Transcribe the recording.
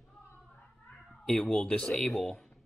it will disable.